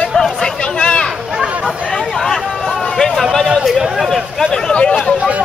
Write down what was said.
食肉啊！你尋日有食肉，今日都幾啦。